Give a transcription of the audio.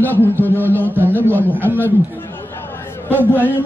Dákun torí Ọlọ́run tànàbí wa Muhammadu. Gbogbo ẹ̀yin.